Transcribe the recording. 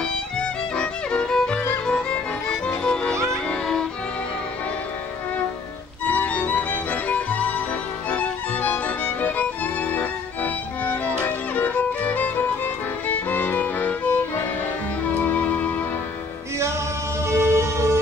Ja.